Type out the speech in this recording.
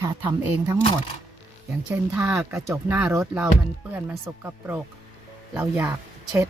ค่ะทำเองทั้งหมด อย่างเช่นถ้ากระจกหน้ารถเรามันเปื้อนมันสกปรก เราอยากเช็ด